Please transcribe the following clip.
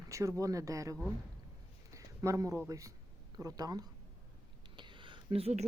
Червоне дерево, мармуровий ротанг. Внизу.